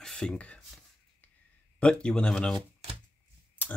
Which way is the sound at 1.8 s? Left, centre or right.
Left.